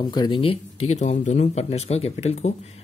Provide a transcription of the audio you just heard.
कर देंगे, ठीक है। तो हम दोनों पार्टनर्स का कैपिटल को